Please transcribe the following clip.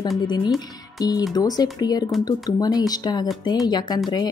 ಬಂದಿದ್ದೀನಿ. ಈ ದೋಸೆ ಪ್ರಿಯರಿಗಂತೂ ತುಂಬಾ ಇಷ್ಟ ಆಗುತ್ತೆ, ಯಾಕಂದರೆ.